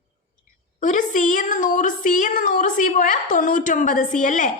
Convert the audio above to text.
ഒരു സി എന്ന് 100 സി എന്ന് 100 സി പോയാൽ 99 സി അല്ലേ?